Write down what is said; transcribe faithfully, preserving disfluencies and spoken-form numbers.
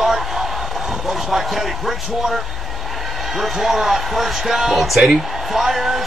Plays by Teddy Bridgewater. Bridgewater on first down. Come on, Teddy. Fires.